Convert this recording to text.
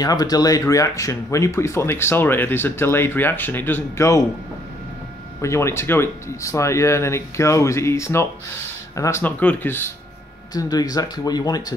You have a delayed reaction. When you put your foot on the accelerator, there's a delayed reaction. It doesn't go when you want it to go. It's like, yeah, and then it goes. It's not, and that's not good because it doesn't do exactly what you want it to.